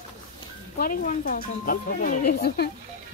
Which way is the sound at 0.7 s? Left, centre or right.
Left.